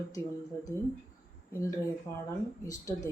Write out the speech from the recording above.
29. இன்றைய பாடல் இஷ்ட.